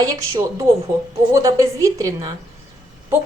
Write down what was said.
А якщо довго погода безвітряна,